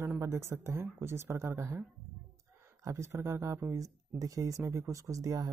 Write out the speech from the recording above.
Number देख सकते हैं कुछ इस प्रकार का है। आप इस प्रकार का आप देखिए इसमें भी कुछ कुछ दिया है।